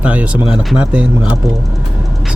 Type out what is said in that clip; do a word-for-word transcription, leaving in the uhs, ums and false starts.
Tayo sa mga anak natin, mga apo.